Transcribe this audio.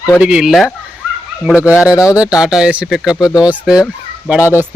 இப்போதைக்கு இல்லை. உங்களுக்கு வேறு ஏதாவது டாடா ஏஸ் பிக்கப்பு, தோஸ்து, படா தோஸ்து.